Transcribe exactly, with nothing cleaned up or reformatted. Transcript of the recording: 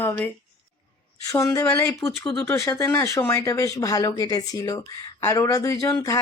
হবে। সন্ধেবেলায় পুচকু দুটোর সাথে না সময়টা বেশ ভালো কেটেছিল। আর ওরা দুইজন।